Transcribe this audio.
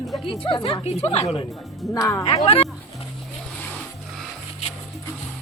কিছু কিছু না। একবারে।